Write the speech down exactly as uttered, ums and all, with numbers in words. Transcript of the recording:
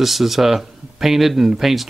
This is uh, painted and the paint's